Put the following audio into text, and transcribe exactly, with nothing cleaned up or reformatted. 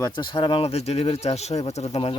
বাচ্চা সারা বাংলাদেশ ডেলিভারি চারশো। এই বাচ্চাটার দাম আসবে।